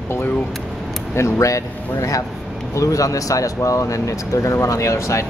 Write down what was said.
Blue, then red. We're going to have blues on this side as well, and then they're going to run on the other side.